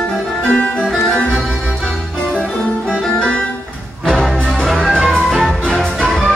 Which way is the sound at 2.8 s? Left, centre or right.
Centre.